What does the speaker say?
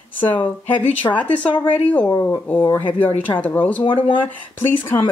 So have you tried this already, or have you already tried the rose water one? Please comment.